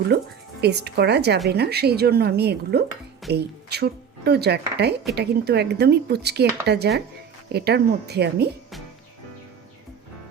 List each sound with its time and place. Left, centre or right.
0.1 s speech: right